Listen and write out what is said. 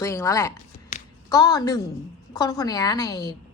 ตัวเองแล้วแหละ ก็หนึ่งคนคนนี้ใน